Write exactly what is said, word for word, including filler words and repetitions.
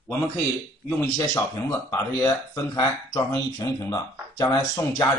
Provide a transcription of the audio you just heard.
我们可以用一些小瓶子把这些分开，装成一瓶一瓶的，将来送家。